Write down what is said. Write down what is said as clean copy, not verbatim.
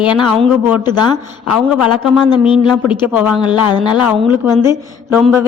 ஏன்னா அவங்க போட்டு தான், அவங்க வழக்கமாக அந்த மீன்லாம் பிடிக்க போவாங்கல்ல, அதனால அவங்களுக்கு வந்து ரொம்பவே.